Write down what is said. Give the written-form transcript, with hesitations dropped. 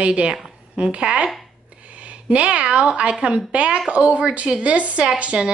Down, okay? Now I come back over to this section.